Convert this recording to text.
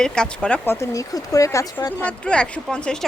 কাজ করা, কত নিখুঁত করে কাজ করা, মাত্র 150।